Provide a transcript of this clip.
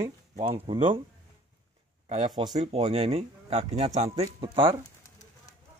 Pohon gunung kayak fosil pohonnya ini, kakinya cantik, putar.